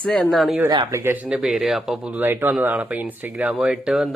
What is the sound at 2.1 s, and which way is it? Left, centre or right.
Speech, right.